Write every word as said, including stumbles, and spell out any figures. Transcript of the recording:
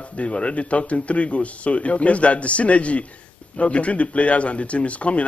They've already tucked in three goals. So it Okay. means that the synergy Okay. between the players and the team is coming.